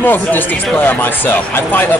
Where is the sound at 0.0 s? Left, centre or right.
Left.